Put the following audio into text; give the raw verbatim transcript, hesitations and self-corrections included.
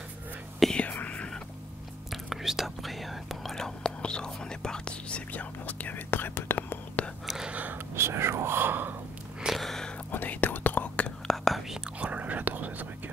Et euh, juste après, euh, bon voilà, on sort, on est parti, c'est bien parce qu'il y avait très peu de monde ce jour. On a été au troc. Ah, ah oui, oh là là, j'adore ce truc.